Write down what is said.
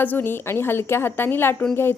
बाजूनी आणि हलक्या हाताने लाटून घ्यायचं.